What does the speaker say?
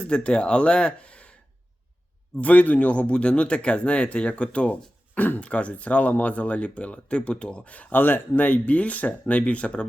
Їздити, але вид у нього буде, ну, таке, знаєте, як ото кажуть, срала, мазала, ліпила, типу того. Але найбільша проблема.